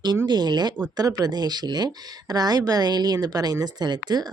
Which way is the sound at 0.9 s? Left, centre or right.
Right.